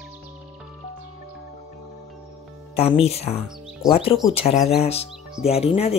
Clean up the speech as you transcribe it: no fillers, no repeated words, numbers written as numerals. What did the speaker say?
Tamiza 4 cucharadas de harina de